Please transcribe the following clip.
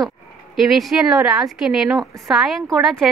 ఈ విషయంలో రాజ్కి నేను సాయం కూడా